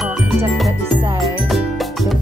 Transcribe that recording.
I can definitely say.